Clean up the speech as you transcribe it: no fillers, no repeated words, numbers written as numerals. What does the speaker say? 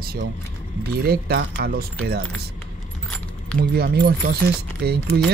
Directa a los pedales. Muy bien, amigos, entonces incluye.